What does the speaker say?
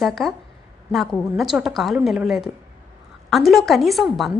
నాకు ఉన్న చోట కాలు నిలవలేదు. అందులో కనీసం 100.